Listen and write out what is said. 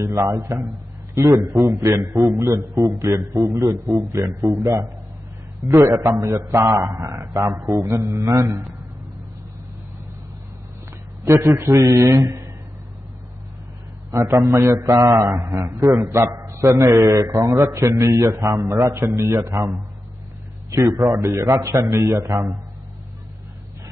หลายชั้นเลื่อนภูมิเปลี่ยนภูมิเลื่อนภูมิเปลี่ยนภูมิเลื่อนภูมิเปลี่ยนภูมิได้ ด้วยอตัมมยตาตามภูมินั้นนั่น74อตัมมยตาเครื่องตัดเสน่ห์ของรัชนียธรรมรัชนียธรรม ชื่อเพราะดีรัชนียธรรม